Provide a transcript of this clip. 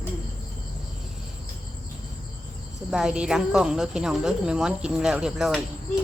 สบายดีหลังกล้องเด้อพี่น้องเด้อแม่มอนกินแล้วเรียบร้อย.